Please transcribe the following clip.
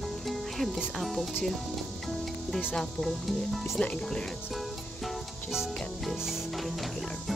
I have this apple too. This apple, it's not in clearance. Just got this in regular.